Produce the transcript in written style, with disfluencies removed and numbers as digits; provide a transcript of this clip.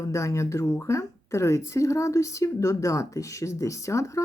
Завдання друге: 30 градусів додати 60 градусів.